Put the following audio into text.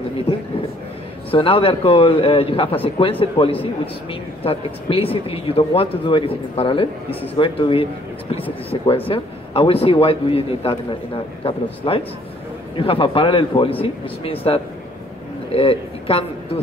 The meeting. So now they're called, you have a sequential policy, which means that explicitly you don't want to do anything in parallel. This is going to be explicitly sequential. I will see why do you need that in a couple of slides. You have a parallel policy, which means that you can do